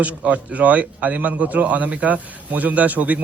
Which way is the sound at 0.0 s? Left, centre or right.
Right.